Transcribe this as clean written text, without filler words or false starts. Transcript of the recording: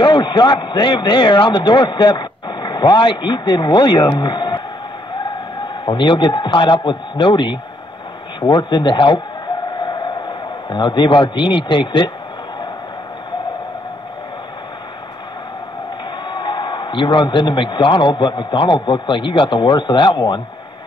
Go shot saved there on the doorstep by Ethan Williams. O'Neill gets tied up with Snowdy. Schwartz in to help. Now DeBardini takes it. He runs into McDonald, but McDonald looks like he got the worst of that one.